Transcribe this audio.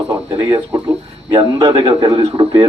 తెలియజేసుకుంటూ మీ అందరి దగ్గర తెలియజేసుకుంటూ పేరు.